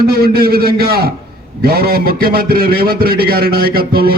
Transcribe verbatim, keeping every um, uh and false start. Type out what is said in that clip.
ఉండే విధంగా గౌరవ ముఖ్యమంత్రి రేవంత్ రెడ్డి గారి నాయకత్వంలో.